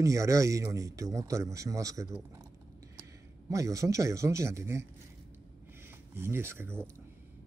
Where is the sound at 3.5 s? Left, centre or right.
Centre.